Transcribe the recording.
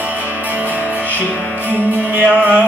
Shaking.